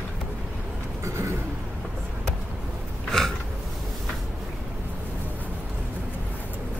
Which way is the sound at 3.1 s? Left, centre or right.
Centre.